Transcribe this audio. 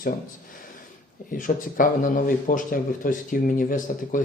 Ксьондз. І що цікаве, на Новій пошті, якби хтось хотів мені вислати колись.